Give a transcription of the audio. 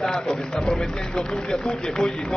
Che sta promettendo tutti a tutti e poi gli